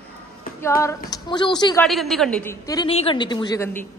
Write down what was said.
यार मुझे उसी गाड़ी गंदी करनी थी, तेरी नहीं करनी थी मुझे गंदी।